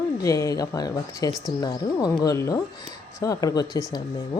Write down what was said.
జేఏగా work చేస్తున్నారు ఒంగోలులో. So అక్కడికి వచ్చేసాము మేము.